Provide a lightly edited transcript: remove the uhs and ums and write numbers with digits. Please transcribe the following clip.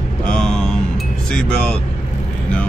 Seatbelt, you know.